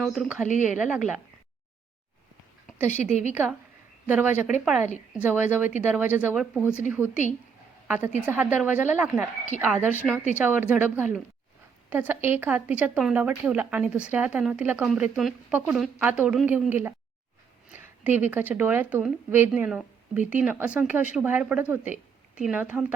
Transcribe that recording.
उतरून खाली यायला लागला. तशी देविका दरवाजाकडे पळाली. जवळजवळ ती दरवाजाजवळ पोहोचली होती. आता तिचा हात दरवाजाला लागणार की आदर्शनं तिच्यावर झडप घालून त्याचा एक हात तिच्या तोंडावर ठेवला आणि दुसऱ्या हातानं तिला कमरेतून पकडून आत ओढून घेऊन गेला. देविकाच्या डोळ्यातून वेदनेनं, भीतीनं असंख्य अश्रू बाहेर पडत होते. ती न थांबता.